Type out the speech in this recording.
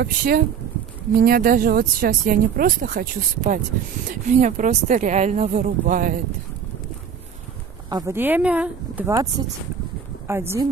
Вообще, меня даже вот сейчас, я не просто хочу спать, меня просто реально вырубает. А время 21.